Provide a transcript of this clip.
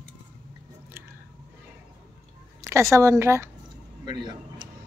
कैसा बन रहा है? बढ़िया।